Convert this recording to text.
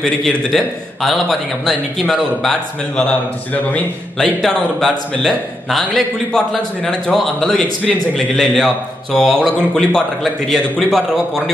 பெருக்கி எடுத்துட்டு அதனால பார்த்தீங்க அப்படின்னா நிக்கி மேலே ஒரு பேட் ஸ்மெல் வர ஆரம்பிச்சிச்சு. இல்லை லைட்டான ஒரு பேட் ஸ்மெல்லு. நாங்களே குளிப்பாட்டலாம்னு சொல்லி நினைச்சோம், அந்த அளவுக்கு எக்ஸ்பீரியன்ஸ் எங்களுக்கு இல்லை இல்லையா. ஸோ அவ்வளோக்கும் குளிப்பாட்டுறதுக்குலாம் தெரியாது. குளிப்பாட்டுறவ புரண்டி.